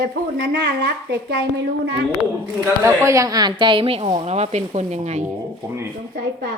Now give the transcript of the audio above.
แต่พูดนะน่ารักแต่ใจไม่รู้นะ โอ้โหจริงกันเลย เราก็ยังอ่านใจไม่ออกนะว่าเป็นคนยังไง โอ้โหผมนี่ สงสัยปาก